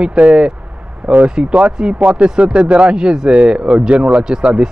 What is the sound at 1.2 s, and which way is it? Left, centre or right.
Speech, centre.